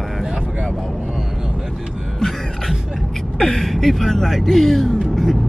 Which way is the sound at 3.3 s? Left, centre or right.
Centre.